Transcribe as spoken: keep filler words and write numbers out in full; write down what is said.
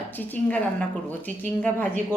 চিচিঙ্গা রান্না করব, চিচিঙ্গা ভাজি।